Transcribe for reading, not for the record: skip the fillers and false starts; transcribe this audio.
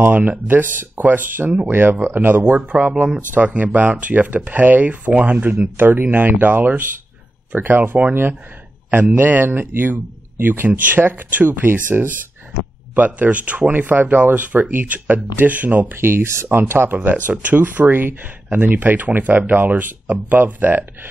On this question, we have another word problem. It's talking about you have to pay $439 for California, and then you can check two pieces, but there's $25 for each additional piece on top of that. So two free, and then you pay $25 above that.